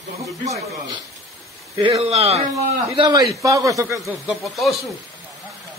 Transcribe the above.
Έλα. Έλα. Ή να βάζεις πάγο στο ποτό σου.